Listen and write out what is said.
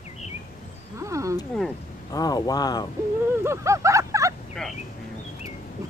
Oh, wow.